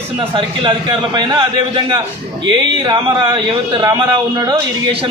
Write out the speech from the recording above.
Circle అధికారులపైన, అదేవిధంగా AE Ramarao ఏవైతే రామారావు ఉన్నాడో ఇరిగేషన్.